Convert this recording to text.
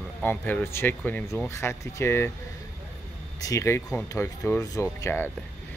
آمپر رو چک کنیم رو اون خطی که تیغه کنتاکتور ذوب کرده.